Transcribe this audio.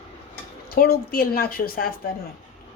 થોડુંક તેલ નાખશું સાસ્તરમાં.